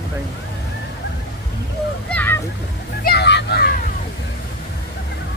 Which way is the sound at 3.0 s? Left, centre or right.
Left.